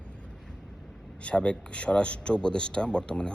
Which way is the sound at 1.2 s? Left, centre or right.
Left.